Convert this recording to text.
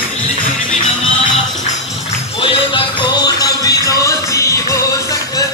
ओए कौन विरोधी हो सकदा।